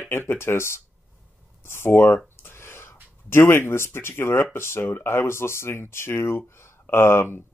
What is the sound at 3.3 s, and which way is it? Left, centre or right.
Speech, left.